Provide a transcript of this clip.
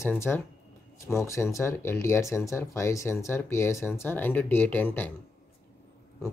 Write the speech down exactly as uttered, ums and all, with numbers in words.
Sensor, smoke sensor, L D R sensor, fire sensor, P I sensor and date and time.